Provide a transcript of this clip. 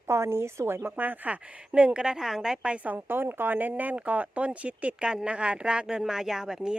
กอนี้สวยมากๆค่ะ 1 กระถางได้ไป 2 ต้นกอแน่นๆกอต้นชิดติดกันนะคะ รากเดินมายาวแบบนี้